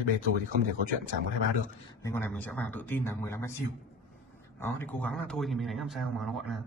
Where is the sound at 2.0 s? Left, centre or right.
Centre.